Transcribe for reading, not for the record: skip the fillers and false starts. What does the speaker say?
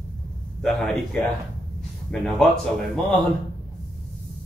Tähän ikään. Mennään vatsalleen maahan.